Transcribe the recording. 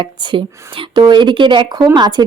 লাগছে। তো এদিকে দেখো মাছের।